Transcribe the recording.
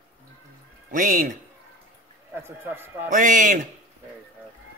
Lean. That's a tough spot. Lean. Very tough.